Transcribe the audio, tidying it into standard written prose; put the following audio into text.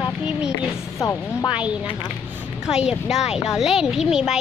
พี่มี2ใบนะคะใครอยากได้เราเล่นพี่มีใบ